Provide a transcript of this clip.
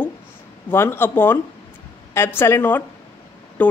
1 upon epsilon naught.